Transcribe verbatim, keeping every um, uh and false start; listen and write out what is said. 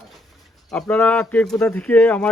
আপনারা কে কোথা থেকে আমার।